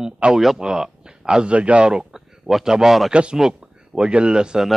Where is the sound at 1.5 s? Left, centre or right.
Right.